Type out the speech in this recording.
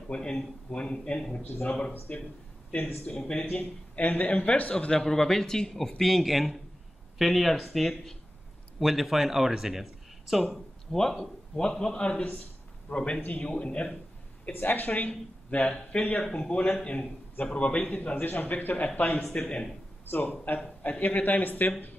When n, which is the number of steps, tends to infinity, and the inverse of the probability of being in failure state will define our resilience. So what are this probability U and F? It's actually the failure component in the probability transition vector at time step n. So at every time step,